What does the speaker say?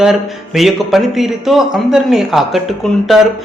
మీ యొక్క పనితీరుతో అందరినీ ఆకట్టుకుంటారు.